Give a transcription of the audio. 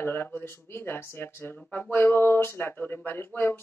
A lo largo de su vida, sea que se le rompan huevos, se le atoren varios huevos.